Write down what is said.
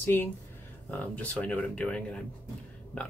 Seeing, just so I know what I'm doing and I'm not